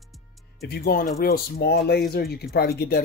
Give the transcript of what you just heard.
If you go on a real small laser, you can probably get that